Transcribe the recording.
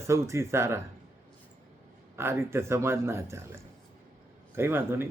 સૌથી સારા. આ રીતે સમાજ ના ચાલે. કંઈ વાંધો નહીં.